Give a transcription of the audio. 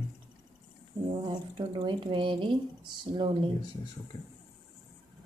You have to do it very slowly. Yes, okay.